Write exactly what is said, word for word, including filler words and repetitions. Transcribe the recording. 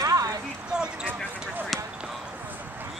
Get that number three.